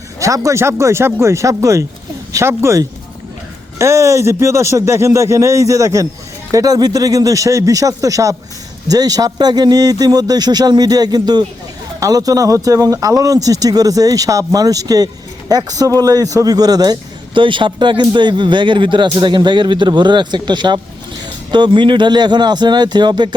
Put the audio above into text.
সাপ কই, সাপ কই, সাপ কই, সাপ কই, সাপ কই? এই যে প্রিয় দর্শক দেখেন, দেখেন, এই যে দেখেন, এটার ভিতরে কিন্তু সেই বিষাক্ত সাপ, যেই সাপটাকে নিয়ে ইতিমধ্যে সোশ্যাল মিডিয়ায় কিন্তু আলোচনা হচ্ছে এবং আলোড়ন সৃষ্টি করেছে। এই সাপ মানুষকে 100 বলেই ছবি করে দেয়। তো এই সাপটা কিন্তু এই ব্যাগের ভিতরে আছে, দেখেন ব্যাগের ভিতরে ভরে রাখছে একটা সাপ। তো মিনু ঢালি এখনো আসে নাই, অপেক্ষা।